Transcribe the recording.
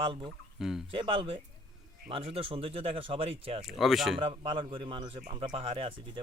পালবো, সে পালবে। মানুষের তো সৌন্দর্য দেখার সবার ইচ্ছা আছে। অবশ্যই। আমরা পালন করি, মানুষে, আমরা পাহাড়ে আছি।